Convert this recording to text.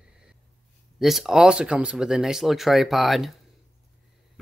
This also comes with a nice little tripod.